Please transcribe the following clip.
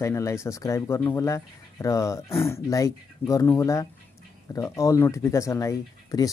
च्यानललाई सब्स्क्राइब गर्नुहोला र लाइक गर्नुहोला र अल नोटिफिकेसनलाई प्रेस।